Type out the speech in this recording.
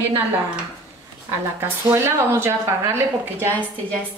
Bien a la cazuela, vamos ya a apagarle porque ya está.